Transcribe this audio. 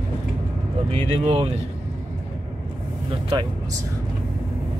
A mi idemo ovdje. Na taj ulaz.